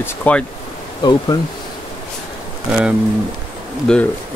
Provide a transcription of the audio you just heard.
It's quite open. The